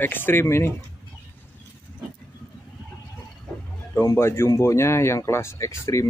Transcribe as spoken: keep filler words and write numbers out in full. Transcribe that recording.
Ekstrim ini. Domba jumbonya yang kelas ekstrim.